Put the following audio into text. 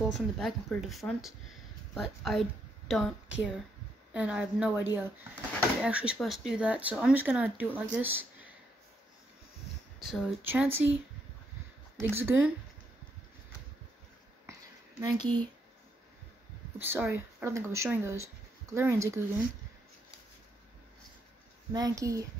From the back and put it to the front, but I don't care, and I have no idea if you're actually supposed to do that, so I'm just gonna do it like this. So Chansey, Zigzagoon, Mankey, oops, sorry, I don't think I was showing those, Galarian Zigzagoon, Mankey.